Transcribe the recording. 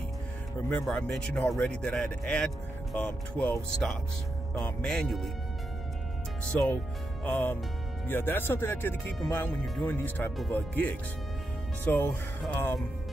Remember, I mentioned already that I had to add 12 stops manually. So yeah, that's something that you have to keep in mind when you're doing these type of gigs. So